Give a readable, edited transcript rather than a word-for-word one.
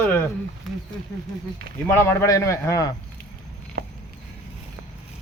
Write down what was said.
ಈ ಮಾಡ ಮಾಡಬೇಡ ಏನುವೆ. ಹಾಂ.